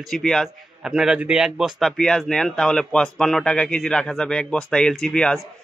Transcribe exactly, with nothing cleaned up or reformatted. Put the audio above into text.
এলচি পেঁয়াজ। আপনারা যদি এক বস্তা পেঁয়াজ নেন তাহলে পঁচপান্ন টাকা কেজি রাখা যাবে এক বস্তা এলচি পেঁয়াজ।